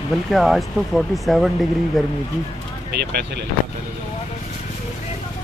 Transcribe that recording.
बल्कि आज तो 47 डिग्री गर्मी थी। भैया पैसे ले लेना पहले।